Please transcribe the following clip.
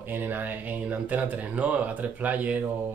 En Antena 3, ¿no? A3 Player o